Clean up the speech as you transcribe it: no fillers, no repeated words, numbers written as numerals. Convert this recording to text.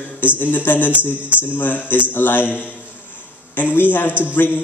is independent cinema is alive. And we have to bring